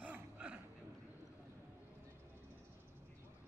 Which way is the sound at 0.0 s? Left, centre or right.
Centre.